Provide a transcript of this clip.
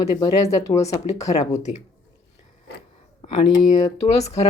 बऱ्याचदा तुळस आपली खराब होते आणि तुळस खराब.